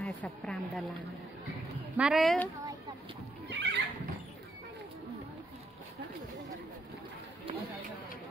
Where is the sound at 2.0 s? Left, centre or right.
Centre.